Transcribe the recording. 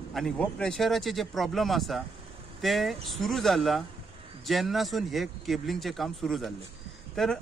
आनी हो प्रेशराचे जे प्रॉब्लम आसा ते सुरू जाला जेन्नासून हे केबलिंगचें काम सुरू जाल्लें. तर.